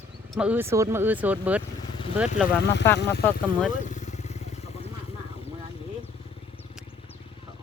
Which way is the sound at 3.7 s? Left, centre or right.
Left.